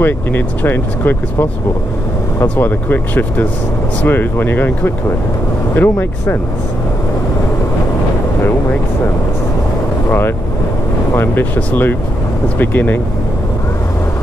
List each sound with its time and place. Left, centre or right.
0.0 s speech: left
2.6 s speech: left
10.0 s speech: left